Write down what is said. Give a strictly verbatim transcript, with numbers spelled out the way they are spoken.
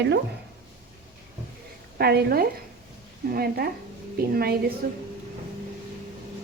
পাৰি লৈ মই এটা পিন মাৰি দিছোঁ।